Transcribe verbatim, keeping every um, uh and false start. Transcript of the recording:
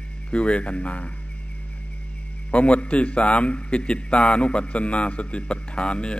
คือเวทนา พอหมวดที่สามคือจิตตานุปัสสนาสติปัฏฐานนี่